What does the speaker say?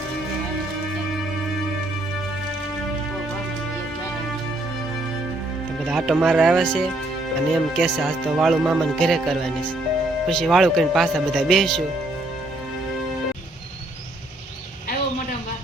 તો બધા આટો મારવા આવે છે અને એમ કહેશે આજ તો વાળું મામાને ઘરે કરવાની છે. પછી વાળું કરીને પાછા બધા બેસશું. આવ્યો મોઢામાં.